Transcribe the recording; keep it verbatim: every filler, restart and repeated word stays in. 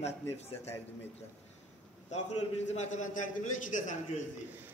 Qiymətli ev sizə təqdim edirəm. Daxil ol, birinci mərtəbəni təqdim elə, iki də səni gözləyir.